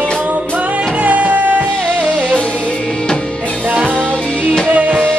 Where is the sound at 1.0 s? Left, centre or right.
Right.